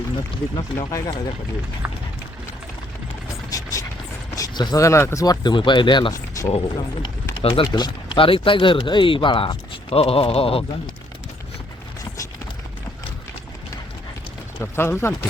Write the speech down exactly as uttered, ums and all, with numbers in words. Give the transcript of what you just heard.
नसलीत नसल्यावर काय करायचं एखाद्या वेळेस? तसं का ना, कसं वाटतं मी पहिले याला? हो हो हो. चांगलं चालतं ना. अरे काय घर ऐ बाळा. हो हो हो हो, चांगलं चालतं.